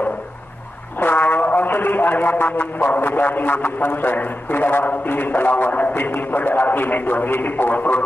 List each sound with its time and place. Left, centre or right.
0.9 s a man's voice: left